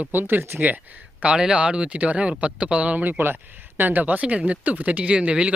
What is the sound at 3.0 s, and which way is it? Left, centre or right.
Speech, right.